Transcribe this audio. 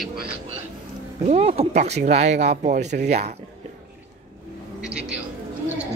Oh, keplak sirahe kapok seriak. Titip yo.